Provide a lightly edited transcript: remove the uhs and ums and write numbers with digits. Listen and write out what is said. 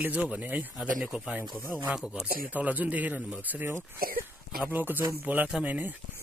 जो भने है आदरणीय कोपा कोपा, उहाँको घर चाहिँ यो तल जुन देखिरहनु भएको छ यो आप लोगों को जो बोला था मैंने।